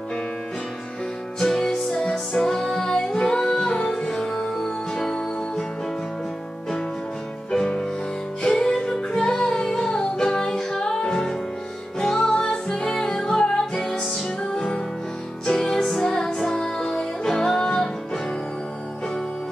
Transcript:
Jesus, I love you. Hear the cry of my heart, know every word is true. Jesus, I love you.